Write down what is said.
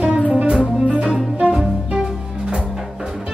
(no speech)